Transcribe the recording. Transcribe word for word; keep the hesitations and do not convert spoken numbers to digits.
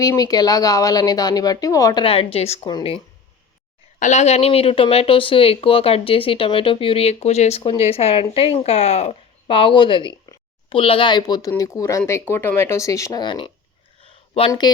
మీకు ఎలా కావాలనే దాన్ని బట్టి వాటర్ యాడ్ చేసుకోండి. అలాగని మీరు టొమాటోస్ ఎక్కువ కట్ చేసి టొమాటో ప్యూరీ ఎక్కువ చేసుకొని చేశారంటే ఇంకా బాగోదు, అది పుల్లగా అయిపోతుంది కూర అంత ఎక్కువ టొమాటోస్ వేసినా కానీ. వన్ కే.